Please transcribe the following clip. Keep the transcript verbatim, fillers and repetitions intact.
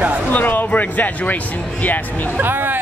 A little over exaggeration, if you ask me. All right.